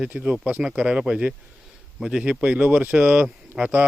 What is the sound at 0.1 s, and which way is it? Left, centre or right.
Speech, right.